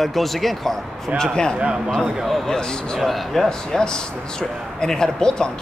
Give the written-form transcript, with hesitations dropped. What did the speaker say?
Gozigan car from Japan. Yeah, a while ago. Oh, wow, yes, yes, yes, that's right. And it had a bolt-on